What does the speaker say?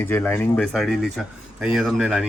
જે લાઇનિંગ બેસાડેલી છે. અહીંયા તમને નાની.